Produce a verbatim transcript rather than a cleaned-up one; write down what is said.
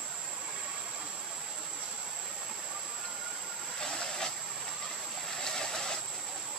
(no speech)